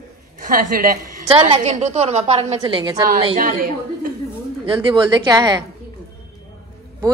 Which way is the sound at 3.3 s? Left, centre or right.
Right.